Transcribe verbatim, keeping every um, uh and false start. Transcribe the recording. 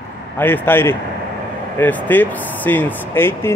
Ahí está, Iri. Steve since eighteen.